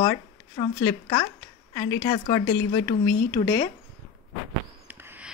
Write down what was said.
Bought from Flipkart and it has got delivered to me today.